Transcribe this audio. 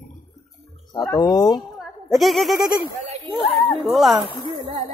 Satu. Iki. Pulang.